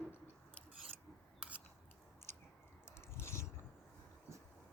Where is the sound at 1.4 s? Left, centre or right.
Centre.